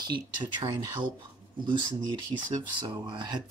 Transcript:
Heat to try and help loosen the adhesive, so head